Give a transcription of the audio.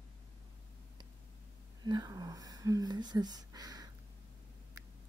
No, this is.